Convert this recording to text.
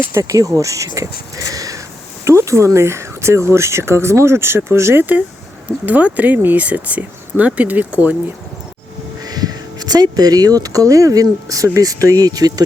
Ось такі горщики. Тут вони в цих горщиках зможуть ще пожити 2-3 місяці на підвіконні. В цей період, коли він собі стоїть, відпочиває,